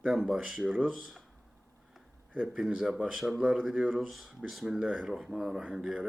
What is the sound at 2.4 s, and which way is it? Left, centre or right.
Speech, centre.